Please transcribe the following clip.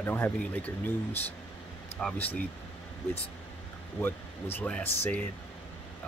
I don't have any Laker news. Obviously, with what was last said.